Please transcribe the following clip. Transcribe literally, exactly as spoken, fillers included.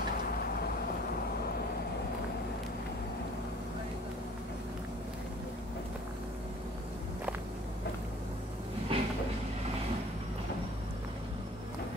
(no speech)